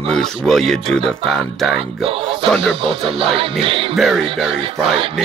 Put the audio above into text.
Moosh, will you do the fandango? Thunderbolts of lightning, very, very frightening.